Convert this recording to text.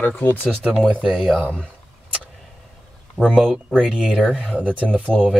Water-cooled system with a remote radiator that's in the flow of